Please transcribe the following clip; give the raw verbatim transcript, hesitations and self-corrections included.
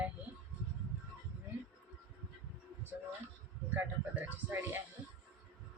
आहे. हम्म. त्याच्यामुळं काठापदराची साडी आहे.